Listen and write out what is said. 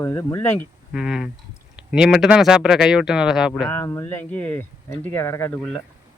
இது முள்ளங்கி. ம், நீ மட்டும் தானே சாப்பிட்ற, கையை விட்டு நல்லா சாப்பிடு. முள்ளங்கி வெண்டிக்காய் கடைக்காட்டுக்குள்ளே.